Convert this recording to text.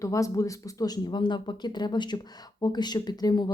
То у вас буде спустошення. Вам навпаки треба, щоб поки що підтримували.